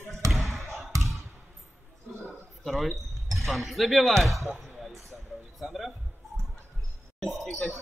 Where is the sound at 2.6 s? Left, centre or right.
Centre.